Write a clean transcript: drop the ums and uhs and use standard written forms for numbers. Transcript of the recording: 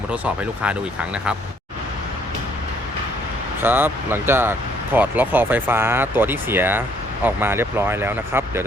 มาทดสอบให้ลูกค้าดูอีกครั้งนะครับ ครับ หลังจากถอดล็อกคอไฟฟ้าตัวที่เสียออกมาเรียบร้อยแล้วนะครับเดี๋ยว